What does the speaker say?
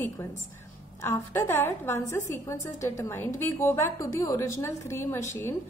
Sequence. After that, once the sequence is determined, we go back to the original 3 machine.